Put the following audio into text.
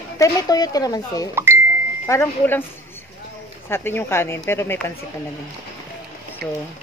Tayo, may toyo ka naman, si. Parang kulang sa atin yung kanin, pero may pansit naman eh. So,